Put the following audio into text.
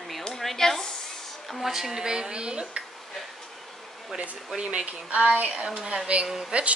Meal right now? Yes, I'm watching the baby. Look. What is it? What are you making? I am having vegetables.